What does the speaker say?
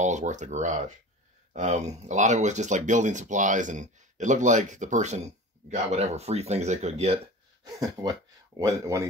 Worth of garage. A lot of it was just like building supplies, and it looked like the person got whatever free things they could get when he